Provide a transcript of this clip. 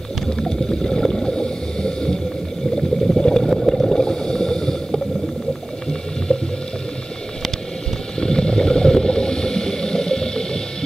(no speech)